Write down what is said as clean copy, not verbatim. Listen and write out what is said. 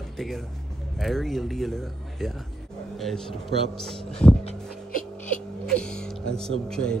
Take it. I real deal, you know? Yeah. I see the props. And some try.